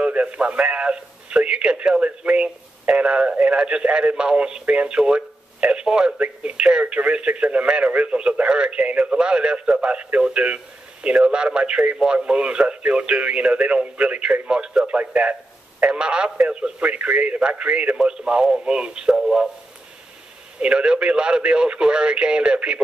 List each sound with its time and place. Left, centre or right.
0.0 s speech: right
20.6 s speech: centre